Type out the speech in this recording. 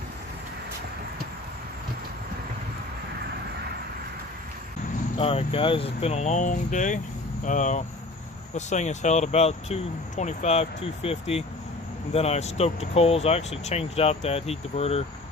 Alright guys, it's been a long day. This thing is held about 225, 250, and then I stoked the coals. I actually changed out that heat diverter.